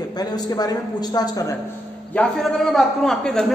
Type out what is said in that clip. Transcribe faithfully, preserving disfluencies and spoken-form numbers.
पहले उसके बारे में पूछताछ कर रहा है। या फिर अगर मैं बात करूं आपके घर में।